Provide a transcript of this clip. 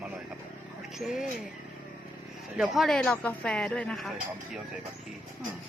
อร่อยครับ โอเค เดี๋ยวพ่อเลรอกาแฟด้วยนะคะ ใส่หอมเจียวใส่ผักชี อืม